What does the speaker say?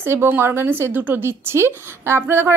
এবং অর্গানিক্স এই দুটো দিচ্ছি। আপনাদের ঘরে।